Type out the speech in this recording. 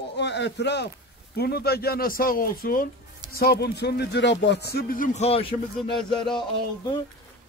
O ətraf, bunu da gene sağ olsun Sabunçunun icra başçısı bizim xahişimizi nəzərə aldı.